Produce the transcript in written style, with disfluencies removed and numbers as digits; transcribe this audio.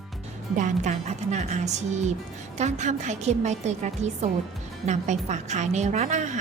ด้านการพัฒนาอาชีพ การทำไข่เค็มใบเตยกะทิสดนำไปฝากขายในร้านอาหาร